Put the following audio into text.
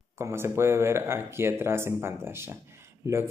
Como se puede ver aquí atrás en pantalla. Lo